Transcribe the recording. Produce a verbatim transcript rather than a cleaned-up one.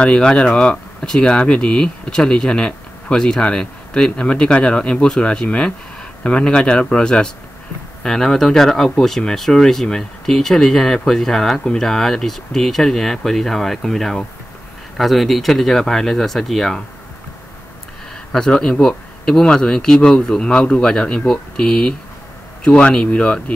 တွေကကြတော့အခြေခံအဖြစ်ဒီအချက်လေးချက်နဲ့ဖွဲ့စည်းထားတယ်။နံပါတ်တစ်ကကြတော့ input ဆိုတာရှိမယ်။နံပါတ်နှစ်ကကြတော့ process အဲနံပါတ်သုံးကျတော့ output ရှိမယ် storage ရှိမယ်။ဒီအချက်လေးချက်နဲ့ဖွဲ့စည်းထားတာကွန်ပျူတာကဒီဒီအချက်တွေနဲ့ဖွဲ့စည်းထားပါတယ်ကွန်ပျူတာကို။ဒါဆိုရင်ဒီအချက်လေးချက်ကဘာလဲဆိုတော့ဆက်ကြည့်အောင်။ဒါဆိုတော့ input input မှာဆိုရင် keyboard တို့ mouse တို့ကကြတော့ input ဒီကြိုးကနေပြီးတော့ဒီ